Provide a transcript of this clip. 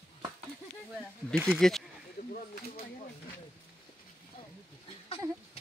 BKK.